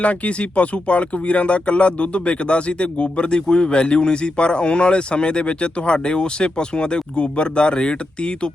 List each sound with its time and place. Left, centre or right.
0.0 s speech: left